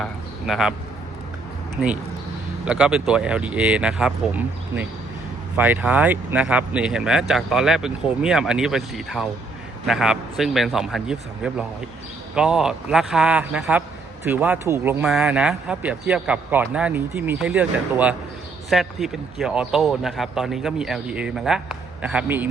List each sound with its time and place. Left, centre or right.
0.0 s a man's voice: centre
2.6 s speech: centre
5.5 s speech: centre